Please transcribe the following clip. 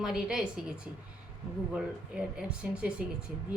আমার এটা এসে গেছে, গুগল অ্যাডসেন্স এসে গেছে। দিয়ে।